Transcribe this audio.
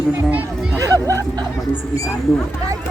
แรกนะครับของทีมงานบริษัทอีสานด้วย